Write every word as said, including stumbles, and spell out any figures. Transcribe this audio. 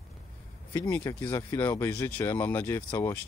Filmik, jaki za chwilę obejrzycie, mam nadzieję w całości,